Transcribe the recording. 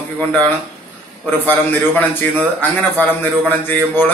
നോക്കിക്കൊണ്ടാണ് ഒരു ഫലം നിരൂപണം ചെയ്യുന്നത്. അങ്ങനെ ഫലം നിരൂപണം ചെയ്യുമ്പോൾ.